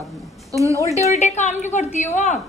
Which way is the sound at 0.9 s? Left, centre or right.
Left.